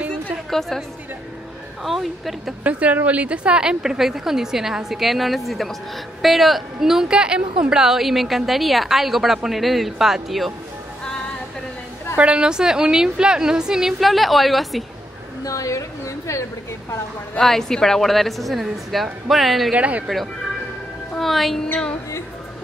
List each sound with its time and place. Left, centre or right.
0.1 s music: centre
1.9 s a woman's voice: centre
2.6 s a woman's voice: right; by 10.5 s centre
12.2 s a woman's voice: centre
15.4 s a woman's voice: left
17.4 s a woman's voice: centre
19.7 s speech: right
21.1 s a woman's voice: centre